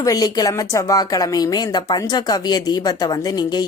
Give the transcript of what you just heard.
வெள்ளிக்கிழமை செவ்வாய்க்கிழமையுமே இந்த பஞ்சகவ்ய தீபத்தை வந்து நீங்க